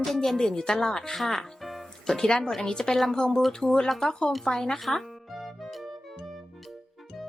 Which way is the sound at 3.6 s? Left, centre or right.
Centre.